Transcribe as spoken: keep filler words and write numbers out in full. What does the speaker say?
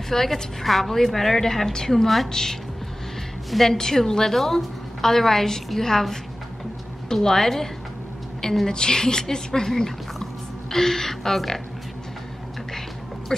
I feel like it's probably better to have too much than too little. Otherwise, you have blood in the cheese from your knuckles. Okay. Okay. We're